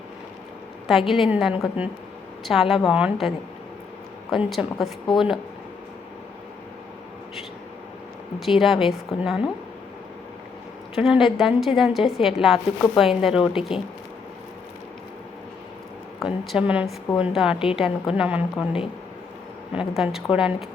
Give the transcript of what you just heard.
తగిలిందనుకో చాలా బాగుంటుంది. కొంచెం ఒక స్పూను జీరా వేసుకున్నాను. చూడండి, దంచి దంచేసి ఎట్లా అతుక్కుపోయిందో రోటికి. కొంచెం మనం స్పూన్తో అటు ఇటు అనుకున్నాం అనుకోండి, మనకు దంచుకోవడానికి.